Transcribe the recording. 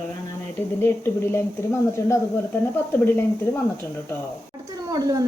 കാണാനായിട്ട്. ഇതിന്റെ 8 പിടി ലെങ്ത്തിലും വന്നിട്ടുണ്ട്, അതുപോലെ തന്നെ 10 പിടി ലെങ്ത്തിലും വന്നിട്ടുണ്ട് കേട്ടോ. അടുത്തൊരു മോഡൽ.